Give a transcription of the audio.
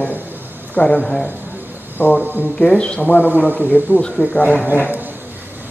कारण है और इनके समान गुण के हेतु उसके कारण है।